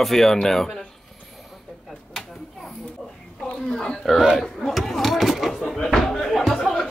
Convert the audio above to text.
Coffee on now. Alright.